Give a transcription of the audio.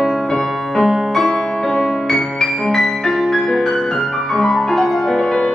(no speech)